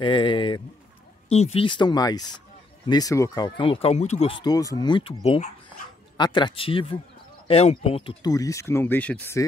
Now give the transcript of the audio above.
invistam mais nesse local, que é um local muito gostoso, muito bom, atrativo, é um ponto turístico, não deixa de ser.